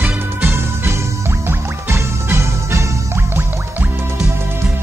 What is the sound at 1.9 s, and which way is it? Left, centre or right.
Music, right.